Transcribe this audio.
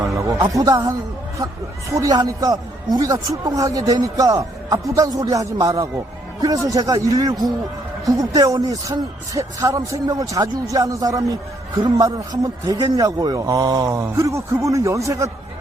말라고? 아프다 소리 하니까 우리가 출동하게 되니까 아프단 소리 하지 말라고. 그래서 제가 119 구급대원이 사람 생명을 좌지우지하는 사람이 그런 말을 하면 되겠냐고요. 그리고 그분은 연세가